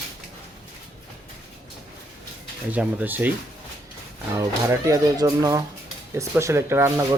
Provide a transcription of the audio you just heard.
এই যে আমাদের সেই ভাড়াটিয়াদের জন্য স্পেশাল একটা রান্নাঘর।